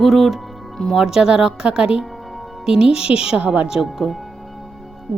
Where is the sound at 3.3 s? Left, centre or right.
Right.